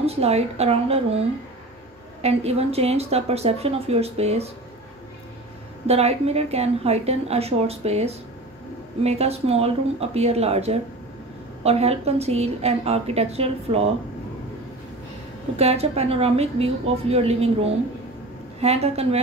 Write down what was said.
Light around a room and even change the perception of your space. The right mirror can heighten a short space, make a small room appear larger, or help conceal an architectural flaw. To catch a panoramic view of your living room, hang a conventional